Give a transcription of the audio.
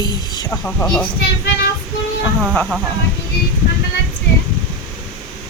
Stand fan of করবো, আমার নিজেরই ঠান্ডা লাগছে।